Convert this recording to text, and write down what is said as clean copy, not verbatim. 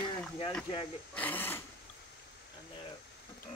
Gotta check it. I know.